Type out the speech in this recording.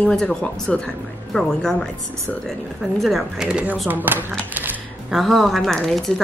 因为这个黄色才买，不然我应该买紫色的。Anyway，反正这两盘有点像双胞胎。然后还买了一支。